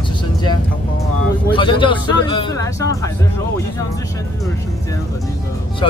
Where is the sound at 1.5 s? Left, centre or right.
Centre.